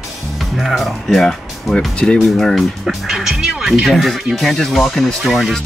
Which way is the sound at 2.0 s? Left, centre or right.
Left.